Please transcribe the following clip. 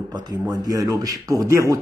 ال patrimoine ديالو باش pour dérouter.